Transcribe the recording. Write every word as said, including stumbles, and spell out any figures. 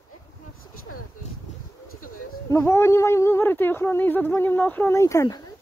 No bo oni mają numery tej ochrony i zadzwonią na ochronę i ten.